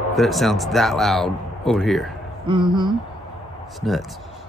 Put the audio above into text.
But it sounds that loud over here. It's nuts.